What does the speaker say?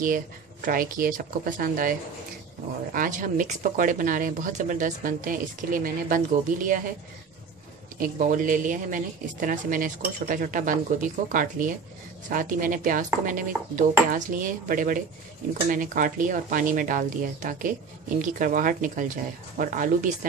किए, ट्राई किए, सबको पसंद आए। और आज हम मिक्स पकौड़े बना रहे हैं, बहुत ज़बरदस्त बनते हैं। इसके लिए मैंने बंद गोभी लिया है, एक बाउल ले लिया है मैंने। इस तरह से मैंने इसको छोटा छोटा बंद गोभी को काट लिया है। साथ ही मैंने प्याज को, मैंने भी दो प्याज लिए हैं बड़े बड़े, इनको मैंने काट लिया और पानी में डाल दिया है ताकि इनकी कड़वाहट निकल जाए। और आलू भी इस तरह।